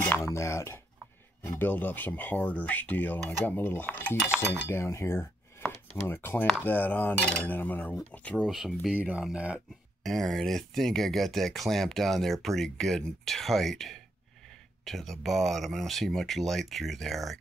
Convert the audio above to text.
On that and build up some harder steel. And I got my little heat sink down here. I'm going to clamp that on there, and then I'm going to throw some bead on that. All right, I think I got that clamped on there pretty good and tight to the bottom. I don't see much light through there.